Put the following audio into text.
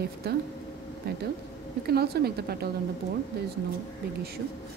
Left the petals. You can also make the petals on the board, there is no big issue.